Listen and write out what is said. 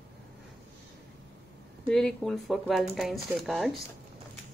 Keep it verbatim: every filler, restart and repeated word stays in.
Really cool for Valentine's Day cards.